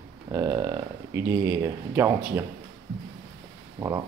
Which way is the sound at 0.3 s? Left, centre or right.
Centre.